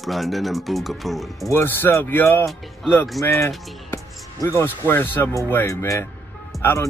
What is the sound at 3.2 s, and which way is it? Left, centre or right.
Speech, left.